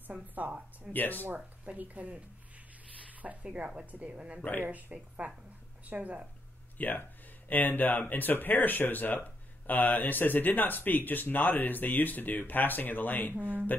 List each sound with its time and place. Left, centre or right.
0.0 s a woman's voice: right
0.9 s speech: left
1.8 s a woman's voice: right
6.8 s speech: left